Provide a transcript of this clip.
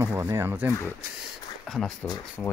の方はね、全部話すとすごい。